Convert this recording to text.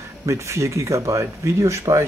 mit 4 GB Videospeicher.